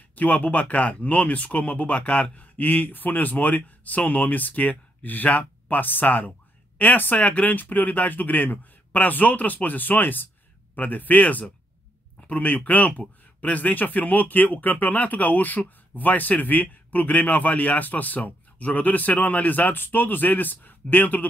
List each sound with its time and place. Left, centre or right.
0.1 s speech: left